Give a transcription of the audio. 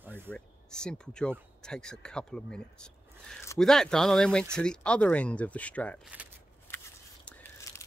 over it. Simple job, takes a couple of minutes. With that done, I then went to the other end of the strap.